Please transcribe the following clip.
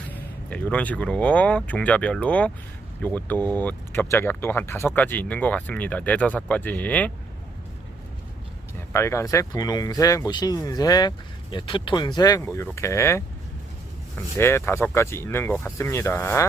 이런 식으로 종자별로 요것도 겹작약도 한 5가지 있는 것 같습니다. 4-5가지. 빨간색, 분홍색, 뭐 흰색, 투톤색, 뭐 요렇게 한 4-5가지 있는 것 같습니다.